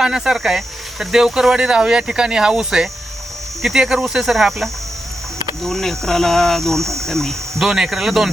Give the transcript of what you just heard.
पाहण्यासारखा आहे. तर देवकरवाडी राहू या ठिकाणी हा ऊस आहे. किती एकर ऊस आहे सर हा आपला? 2 एकराला 2 कमी. 2 एकराला 2.